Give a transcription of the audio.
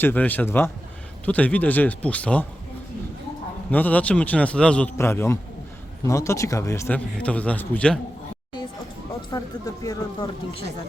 22. Tutaj widać, że jest pusto. No to zobaczymy, czy nas od razu odprawią. No to ciekawy jestem, jak to zaraz pójdzie. Jest otwarty dopiero boarding się.